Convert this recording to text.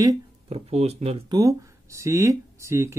Proportional to C, C.